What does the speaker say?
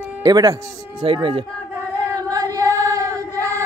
ए बेटा, साइड में जा।